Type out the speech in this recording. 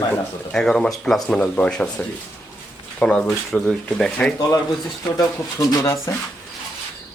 11 মাস plus minus বয়স আছে। তলার বৈশিষ্ট্য যদি একটু দেখাই। তলার বৈশিষ্ট্যটাও খুব সুন্দর আছে।